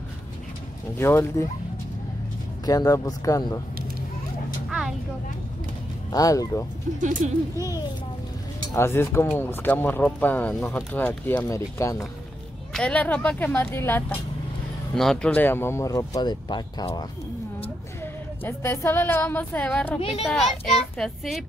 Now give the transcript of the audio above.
Yoldi, ¿qué andas buscando? Algo. Algo. Sí. Así es como buscamos ropa nosotros aquí americana. Es la ropa que más dilata. Nosotros le llamamos ropa de paca, va. Solo le vamos a llevar ropita así.